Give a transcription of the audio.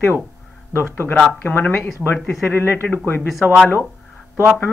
हो। दोस्तों, अगर आपके मन में इस भर्ती से रिलेटेड कोई भी सवाल हो तो आप हमें।